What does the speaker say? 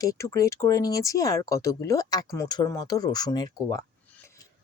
একটু গ্রেট করে নিয়েছি আর কতগুলো এক মুঠোর মতো রসুনের কোয়া।